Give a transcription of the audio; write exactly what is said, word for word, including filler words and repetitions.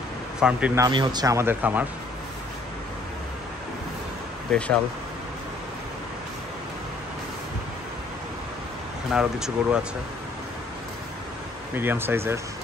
ফার্মটির নামই হচ্ছে আমাদের খামার, দেশাল। এখানে আরো কিছু গরু আছে মিডিয়াম সাইজের।